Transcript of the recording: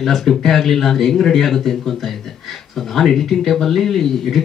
ಸ್ಕ್ರಿಪ್ಟೇ ಆಗಲಿಲ್ಲ ಅಂದರೆ ಹೆಂಗೆ ರೆಡಿ ಆಗುತ್ತೆ ಅನ್ಕೊತಾ ಇದ್ದೆ. ಸೊ ನಾನು ಎಡಿಟಿಂಗ್ ಟೇಬಲ್ಲಿ ಎಡಿಟ್.